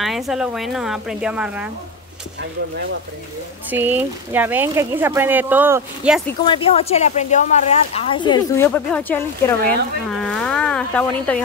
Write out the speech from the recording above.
Ah, eso es lo bueno, aprendió a amarrar. Algo nuevo aprendió. Sí, ya ven que aquí se aprende de todo. Y así como el viejo Chele aprendió a amarrar. Ay, el suyo, pues viejo Chele, quiero ver. Ah, está bonito, viejo.